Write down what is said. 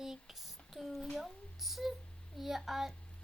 Licytujący.